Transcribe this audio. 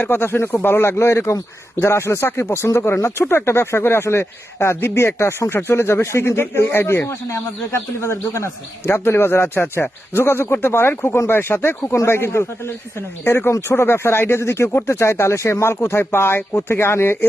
কথা শুনে খুব ভালো লাগলো। এরকম যারা আসলে চাকরি পছন্দ করেন না, ছোট একটা ব্যবসা করে আসলে দিব্যি একটা সংসার চলে যাবে, সে কিন্তু এই আইডিয়া। সমস্যা নেই, আমাদের গাবতলী বাজার দোকান আছে। গাবতলী বাজার, আচ্ছা আচ্ছা, যোগাযোগ করতে পারেন খোকন ভাইয়ের সাথে। খোকন ভাই কিন্তু হাসপাতালের পিছনে মেরে। এরকম ছোট ব্যবসার আইডিয়া যদি কেউ করতে চায় তাহলে সে মাল কোথায় পায়, কোথেকে আনে,